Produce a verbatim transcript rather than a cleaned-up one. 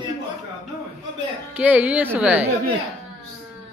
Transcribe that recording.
Que isso, velho?